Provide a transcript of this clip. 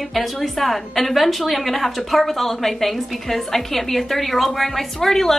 And it's really sad. And eventually I'm gonna have to part with all of my things because I can't be a 30-year-old wearing my sorority